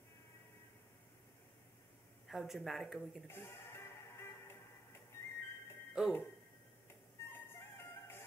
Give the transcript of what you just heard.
How dramatic are we gonna be? Oh.